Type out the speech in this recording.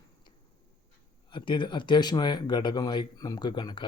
അത്യാവശ്യമായ ഘടകമായി നമുക്ക് കണക്കാക്കാം.